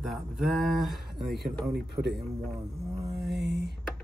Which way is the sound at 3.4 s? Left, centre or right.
Right.